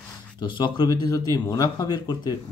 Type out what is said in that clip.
তো চক্রবৃদ্ধি যদি মুনাফা বের করতে